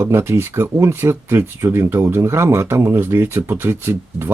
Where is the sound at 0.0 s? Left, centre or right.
Right.